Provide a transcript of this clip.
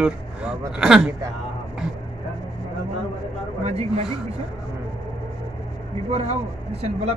Wa man kita. Magic, magic this one? Before how this one black.